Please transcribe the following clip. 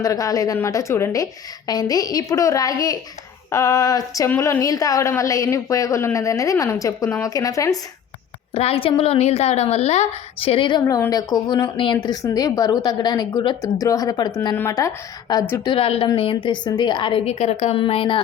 కాలేదనమాట. చూడండి అయింది. ఇప్పుడు రాగి చెంబులో నీళ్ళు తాగడం వల్ల ఎన్ని ఉపయోగాలు ఉన్నది అనేది మనం చెప్పుకుందాం. ఓకేనా ఫ్రెండ్స్? రాగి చెంబులో నీళ్ళు తాగడం వల్ల శరీరంలో ఉండే కొవ్వును నియంత్రిస్తుంది, బరువు తగ్గడానికి కూడా దోహదపడుతుంది అనమాట. జుట్టు రాలడం నియంత్రిస్తుంది, ఆరోగ్యకరమైన.